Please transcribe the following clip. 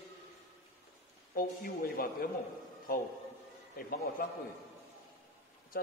O U ei va te mo, thau, ei hmang o tlangpui.